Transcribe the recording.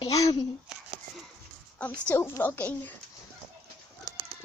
I'm still vlogging.